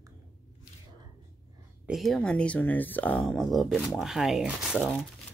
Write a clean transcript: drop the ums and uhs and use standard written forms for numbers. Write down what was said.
The heel on these one is a little bit more higher, so.